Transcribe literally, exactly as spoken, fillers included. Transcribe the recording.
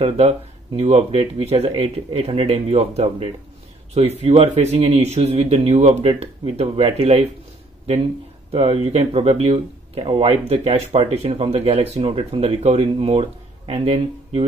The new update, which has a eight, eight hundred M B of the update. So if you are facing any issues with the new update with the battery life, then uh, you can probably wipe the cache partition from the Galaxy Note eight from the recovery mode, and then you